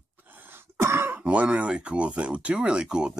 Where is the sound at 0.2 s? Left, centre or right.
Right.